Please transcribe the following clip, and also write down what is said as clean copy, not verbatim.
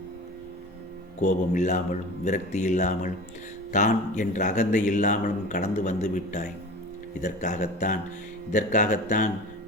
கோபம் இல்லாமலும் விரக்தி இல்லாமலும் தான் என்ற அகந்தை இல்லாமலும் கடந்து வந்து விட்டாய். இதற்காகத்தான்.